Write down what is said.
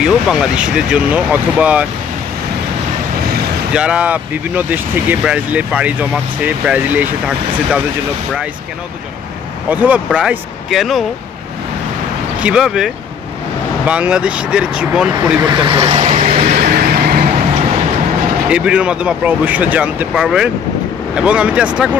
বাংলাদেশিদের জন্য, অথবা যারা বিভিন্ন দেশ থেকে ব্রাজিলে পাড়ি জমাচ্ছে, ব্রাজিলে এসে থাকতেছে, তাদের জন্য ব্রাইস কেন অত জনপ্রিয়, অথবা ব্রাইস কেন কিভাবে বাংলাদেশিদের জীবন পরিবর্তন করেছে, এই ভিডিওর মাধ্যমে আপনারা অবশ্যই জানতে পারবেন। এবং আমি চেষ্টা করব।